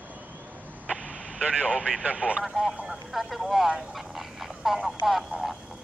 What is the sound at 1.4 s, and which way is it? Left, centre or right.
Speech, right.